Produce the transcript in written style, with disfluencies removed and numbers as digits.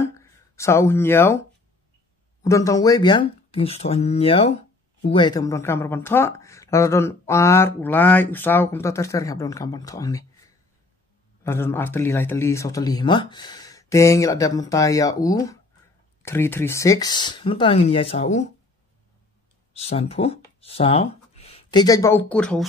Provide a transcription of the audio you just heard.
Sa u hynñiew. U don tang uwei biang, te ngin shu thoh hynñiew. Uwei te ym donkam ban thoh. Lada don ar, u lai, u saw, kumta ter ter hap donkam ban thoh hangne. Lada don ar tylli, lai tylli, saw tylli mo. Te ngi la dep mynta ïa u 336, mynta ngin ïai sa u 54. Te jait ba u kut ha u.